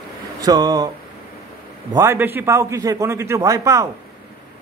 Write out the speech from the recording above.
So ভয় বেশি পাও কিসে? কোনো কিছু ভয় পাও?